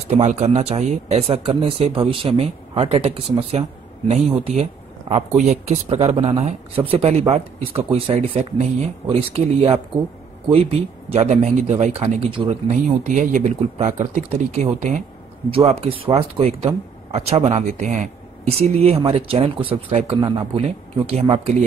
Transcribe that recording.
इस्तेमाल करना चाहिए। ऐसा करने से भविष्य में हार्ट अटैक की समस्या नहीं होती है। आपको यह किस प्रकार बनाना है, सबसे पहली बात, इसका कोई साइड इफेक्ट नहीं है और इसके लिए आपको कोई भी ज़्यादा महंगी दवाई खाने की जरूरत नहीं होती है। ये बिल्कुल प्राकृतिक तरीके होते हैं जो आपके स्वास्थ्य को एकदम अच्छा बना देते हैं। इसीलिए हमारे चैनल को सब्सक्राइब करना ना भूलें, क्योंकि हम आपके लिए।